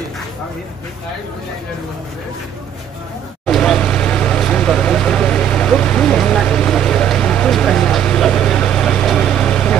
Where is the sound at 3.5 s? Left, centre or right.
Centre.